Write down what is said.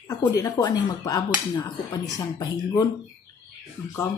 Ako di na ko aning magpaabot nga ako pa ni siyang pahinggon. Ang kaon.